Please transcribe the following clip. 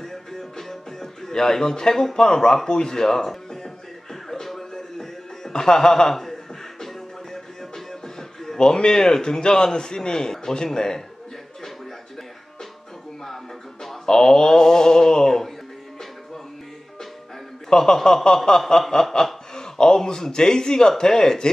야, 이건 태국판 락보이즈야. 원밀 등장하는 씬이 멋있네. 무슨 제이지 같아.